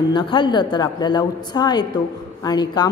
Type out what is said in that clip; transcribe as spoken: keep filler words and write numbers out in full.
अन्न खाल्लं तर आपल्याला उत्साह येतो आणि काम.